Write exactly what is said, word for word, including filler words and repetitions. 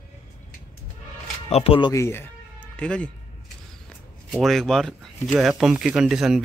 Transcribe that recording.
Apollo की है, ठीक है जी। और एक बार जो है पंप की कंडीशन।